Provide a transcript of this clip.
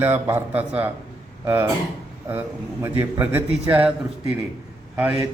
भारताचा म्हणजे प्रगतीच्या दृष्टीने हा एक.